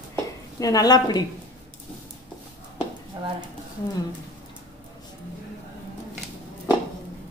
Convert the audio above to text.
நல்லா பிடி. ம்.